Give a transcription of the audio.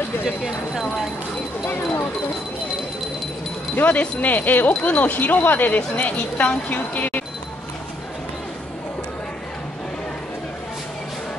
ではですね、奥の広場でですね、一旦休憩。